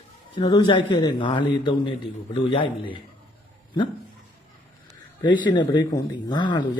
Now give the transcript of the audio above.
ကျွန်တော်တို့ရိုက်ခဲ့တဲ့9 4 3နှစ်တွေကိုဘယ်လိုရိုက်မလဲနော်။ Brake 8နဲ့ brake ခွန်ဒီ9လို့။